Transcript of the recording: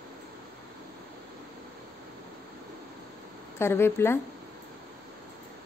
கருவேப்பிலை.